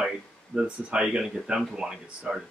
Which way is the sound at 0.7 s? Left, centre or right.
Centre.